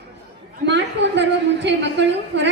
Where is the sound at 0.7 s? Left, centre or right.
Right.